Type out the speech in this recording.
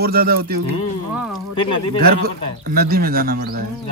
और ज्यादा होती होगी। फिर नदी में जाना पड़ता है। नदी में जाना पड़ता है।